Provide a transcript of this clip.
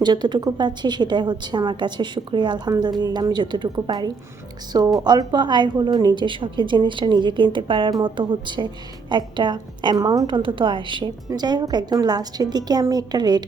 যতটুকু পাচ্ছি সেটাই হচ্ছে আমার কাছে শুকরিয়া, আলহামদুলিল্লাহ, আমি যতটুকু পারি। সো অল্প আয় হলো নিজের শখের জিনিসটা নিজে কিনতে পারার মতো হচ্ছে একটা অ্যামাউন্ট অন্তত আসে। যাই হোক, একদম লাস্টের দিকে আমি একটা রেড